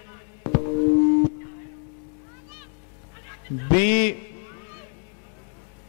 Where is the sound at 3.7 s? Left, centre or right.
Centre.